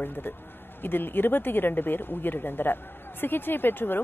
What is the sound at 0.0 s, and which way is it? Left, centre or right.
A woman's voice, left.